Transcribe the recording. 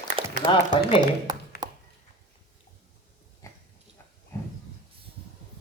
నా పల్లె.